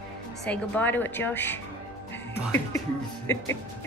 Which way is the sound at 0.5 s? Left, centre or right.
Centre.